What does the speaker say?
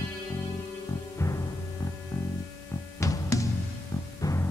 (no speech)